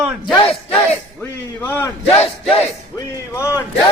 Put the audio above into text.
Justice! We want justice! We want.